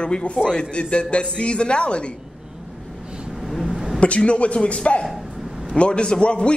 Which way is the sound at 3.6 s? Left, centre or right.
Centre.